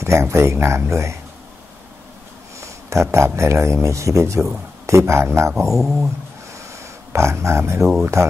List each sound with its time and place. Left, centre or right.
0.0 s speech: right
2.9 s speech: right
5.7 s speech: centre
7.1 s speech: right